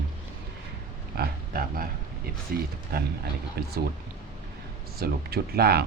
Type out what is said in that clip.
อ่ะตามมา FC ทุกท่านอันนี้ก็เป็นสูตร สรุปชุดล่าง